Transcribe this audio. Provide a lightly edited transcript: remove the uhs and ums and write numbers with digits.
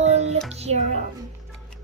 Look here.